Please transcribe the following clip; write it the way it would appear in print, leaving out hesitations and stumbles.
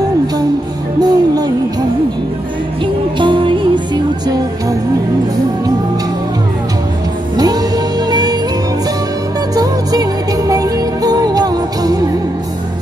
奔梦里红，轻快笑着行。冥冥中都早注定你高话筒。